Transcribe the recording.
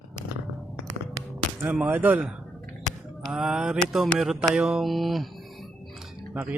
Ayan, mga idol. Rito meron tayong nakita.